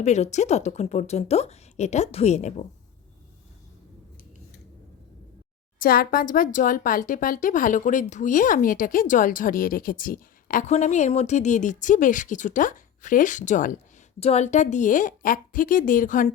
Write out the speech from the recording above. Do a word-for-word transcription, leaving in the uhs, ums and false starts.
বেরোচ্ছে ততক্ষণ পর্যন্ত এটা ধুয়ে নেব। চার পাঁচবার জল পাল্টে পাল্টে ভালো করে ধুয়ে আমি এটাকে জল ঝরিয়ে রেখেছি। এখন আমি এর মধ্যে দিয়ে দিচ্ছি বেশ কিছুটা ফ্রেশ জল। জলটা দিয়ে এক থেকে দেড় ঘন্টা।